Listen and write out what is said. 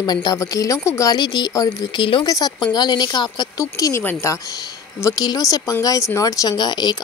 बनता। वकीलों को गाली दी और वकीलों के साथ पंगा लेने का आपका तुक ही नहीं बनता। वकीलों से पंगा is not चंगा। एक।